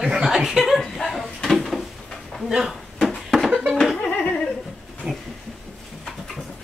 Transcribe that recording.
Luck. No.